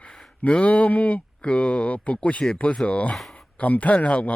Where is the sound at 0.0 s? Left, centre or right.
Centre.